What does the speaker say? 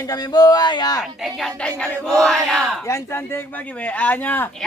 Kami buaya. Ganteng-ganteng kami buaya. Yang cantik bagi WA-nya.